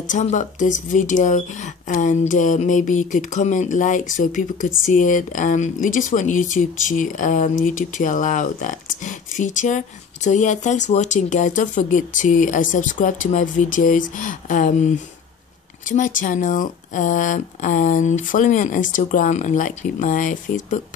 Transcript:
Thumb up this video, and maybe you could comment, like, so people could see it. We just want YouTube to allow that feature. So yeah, thanks for watching, guys. Don't forget to subscribe to my videos, to my channel, and follow me on Instagram and like me my Facebook.